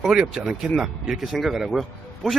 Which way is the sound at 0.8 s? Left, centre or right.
Centre.